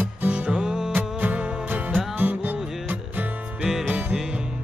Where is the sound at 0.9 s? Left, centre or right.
Right.